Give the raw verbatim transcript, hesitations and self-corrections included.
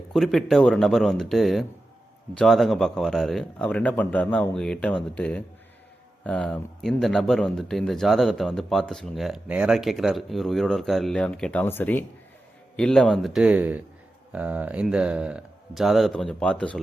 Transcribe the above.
குறிப்பிட்ட ஒரு நபர் வந்துட்டு ஜாதகம் பார்க்க வராரு. அவர் என்ன பண்ணுறாருன்னா, அவங்க கிட்ட வந்துட்டு இந்த நபர் வந்துட்டு இந்த ஜாதகத்தை வந்து பார்த்து சொல்லுங்கள். நேராக கேட்குறாரு, இவர் உயிரோடு இருக்கார் இல்லையான்னு கேட்டாலும் சரி, இல்லை வந்துட்டு இந்த ஜாதகத்தை கொஞ்சம் பார்த்து சொல்லுங்கள்.